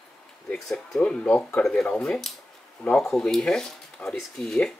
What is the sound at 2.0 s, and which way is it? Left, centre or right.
Speech, centre.